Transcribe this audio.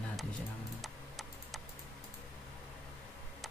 Natin siya ng ano.